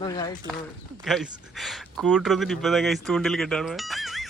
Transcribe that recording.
Guys கூட்டு வந்துட்டு இப்பதான் கைஸ் தூண்டில் கட்டானுவேன்.